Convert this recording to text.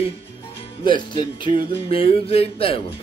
Listen to the music that was